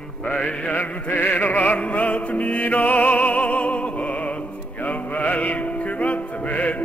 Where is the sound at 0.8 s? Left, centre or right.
Left.